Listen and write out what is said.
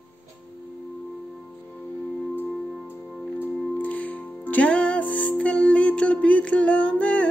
Just a little bit longer.